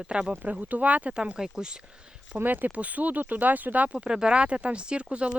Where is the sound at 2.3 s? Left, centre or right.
Right.